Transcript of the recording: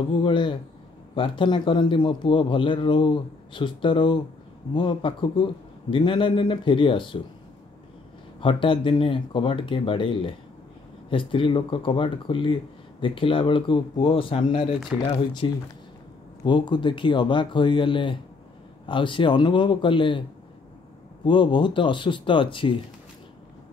ସବୁବେଳେ ପ୍ରାର୍ଥନା କରନ୍ତି, ମୋ ପୁଅ ଭଲରେ ରହୁ, ସୁସ୍ଥ ରହୁ, ମୋ ପାଖକୁ ଦିନେ ନା ଦିନେ ଫେରି ଆସୁ। ହଠାତ୍ ଦିନେ କବାଟ କିଏ ବାଡ଼େଇଲେ। ସେ ସ୍ତ୍ରୀ ଲୋକ କବାଟ ଖୋଲି ଦେଖିଲା ବେଳକୁ ପୁଅ ସାମ୍ନାରେ ଛିଡ଼ା ହୋଇଛି। ପୁଅକୁ ଦେଖି ଅବାକ ହୋଇଗଲେ। ଆଉ ସେ ଅନୁଭବ କଲେ ପୁଅ ବହୁତ ଅସୁସ୍ଥ ଅଛି।